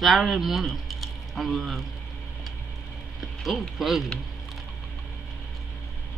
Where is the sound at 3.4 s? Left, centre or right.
Centre.